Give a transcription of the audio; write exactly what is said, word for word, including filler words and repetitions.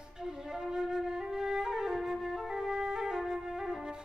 (no speech)